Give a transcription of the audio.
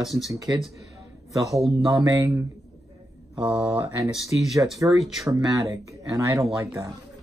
Adolescents and kids, the whole numbing, anesthesia, it's very traumatic, and I don't like that.